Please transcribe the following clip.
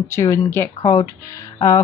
To and get code.